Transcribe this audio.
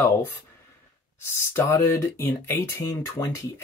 Started in 1828.